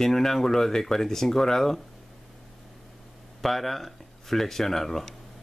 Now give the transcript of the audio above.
Tiene un ángulo de 45 grados para flexionarlo.